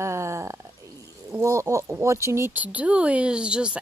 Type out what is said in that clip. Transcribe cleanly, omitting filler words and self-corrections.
Well, what you need to do is just